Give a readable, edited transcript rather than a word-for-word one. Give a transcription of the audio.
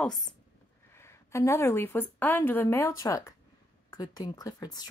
Another leaf was under the mail truck. Good thing Clifford